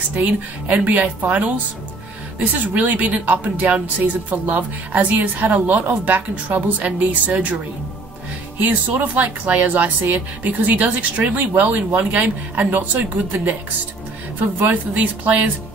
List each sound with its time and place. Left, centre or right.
0.1 s speech: right
8.5 s speech: right
14.7 s speech: right